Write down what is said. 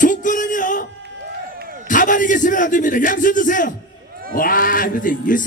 조건은요, 가만히 계시면 안 됩니다. 양손 드세요. 와, 그렇지.